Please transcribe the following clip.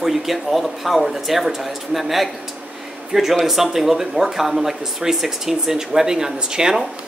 You get all the power that's advertised from that magnet. If you're drilling something a little bit more common like this 3/16 inch webbing on this channel,